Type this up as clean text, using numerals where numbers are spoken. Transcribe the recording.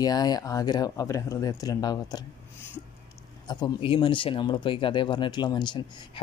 അതിയായ ആഗ്രഹം അവരെ ഹൃദയത്തിലുണ്ടാവും അത്ര. അപ്പം ഈ മനുഷ്യൻ, നമ്മളിപ്പോൾ ഈ കഥയെ പറഞ്ഞിട്ടുള്ള മനുഷ്യൻ,